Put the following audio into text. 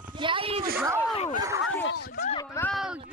Yeah, you bro. Bro.